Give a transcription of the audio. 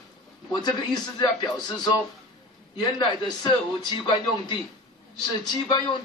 我这个意思是要表示说，原来的社福机关用地是机关用。